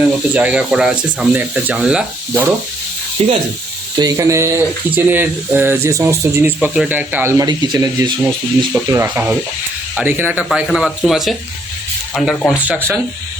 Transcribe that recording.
মতো জায়গা করা আছে, সামনে একটা জানলা বড়, ঠিক আছে। তো এখানে কিচেনের যে সমস্ত জিনিসপত্র, এটা একটা আলমারি, কিচেনের যে সমস্ত জিনিসপত্র রাখা হবে। আর এখানে একটা পায়খানা বাথরুম আছে, আন্ডার কনস্ট্রাকশন।